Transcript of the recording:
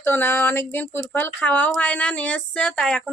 তো না অনেকদিন পুরফল খাওয়াও হয় না, নিয়ে এসছে, তাই এখন।